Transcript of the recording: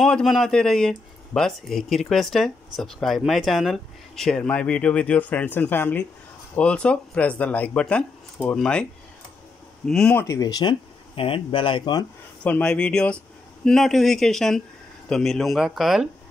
मौज मनाते रहिए। बस एक ही रिक्वेस्ट है, subscribe my channel, share my video with your friends and family, also press the like button for my motivation and bell icon for my videos notification. तो मिलूँगा कल।